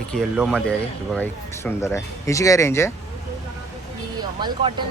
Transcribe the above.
एक येल्लोमध्ये आहे. हे बघा, एक सुंदर आहे. हिची काय रेंज आहे? ही मल कॉटन.